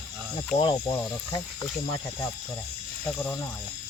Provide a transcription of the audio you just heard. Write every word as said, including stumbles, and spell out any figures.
અને પોળો પોળો રખાય, પછી માથે તાપ કરાય, ટકરો ન આવે.